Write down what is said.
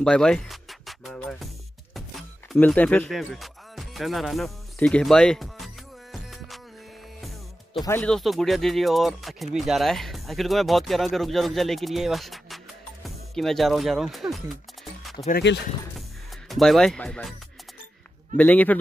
Bye bye. Bye bye, मिलते हैं फिर। ठीक है, बाय। तो फाइनली दोस्तों गुड़िया दीदी और अखिल भी जा रहा है। अखिल को मैं बहुत कह रहा हूँ कि रुक जा रुक जा, लेकिन ये बस कि मैं जा रहा हूँ जा रहा हूँ। तो फिर अखिल bye bye, bye bye, मिलेंगे फिर।